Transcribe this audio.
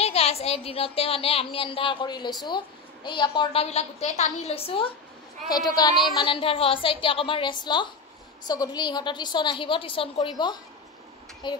গাইছ, এই দিনতে মানে আমি এন্ধাৰ কৰি লৈছোঁ। এইয়া পৰ্দাবিলাক গোটেই টানি লৈছোঁ, সেইটো কাৰণে ইমান এন্ধাৰ হৈ আছে। এতিয়া অকণমান ৰেষ্ট লওঁ। চ' গধূলি ইহঁতৰ টিউচন আহিব, টিউচন কৰিব। সেইটো।